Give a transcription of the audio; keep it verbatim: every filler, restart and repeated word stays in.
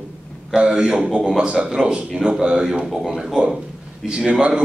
cada día un poco más atroz y no cada día un poco mejor. Y sin embargo,